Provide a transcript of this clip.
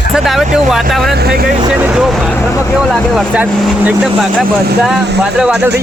વરસાદ આવે તેવું વાતાવરણ થઈ ગયું છે અને જો ભાખરામાં કેવો લાગે વરસાદ, એકદમ ભાખરા બધા વાદળ વાદળ થઈ.